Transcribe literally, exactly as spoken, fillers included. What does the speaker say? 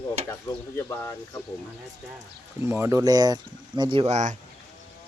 ออกจากโรงพยาบาลครับผม คุณหมอดูแลแม่ดีวา